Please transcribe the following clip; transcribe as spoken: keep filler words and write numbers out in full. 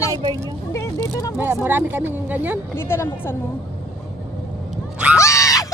Driver niyo. Hindi, dito lang buksan. Marami kami ng ganyan. Dito lang buksan mo.